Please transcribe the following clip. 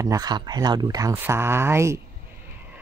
นะครับ ให้เราดูทางซ้าย